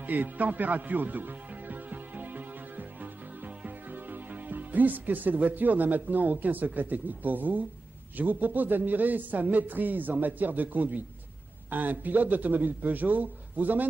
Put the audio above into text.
Et température d'eau. Puisque cette voiture n'a maintenant aucun secret technique pour vous, je vous propose d'admirer sa maîtrise en matière de conduite. Un pilote d'automobile Peugeot vous emmène.